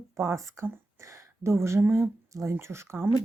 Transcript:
Пасками, довжими ланцюжками.